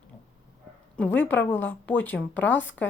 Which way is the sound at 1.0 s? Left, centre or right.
Centre.